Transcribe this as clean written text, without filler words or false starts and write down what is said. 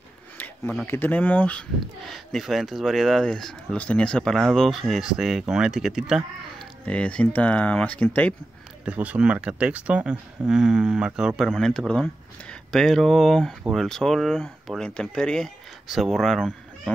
Bueno, aquí tenemos diferentes variedades. Los tenía separados con una etiquetita de cinta masking tape. Les puse un marcatexto, un marcador permanente, perdón. Pero por el sol, por la intemperie, se borraron.